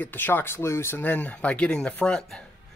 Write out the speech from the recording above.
Get the shocks loose, and then by getting the front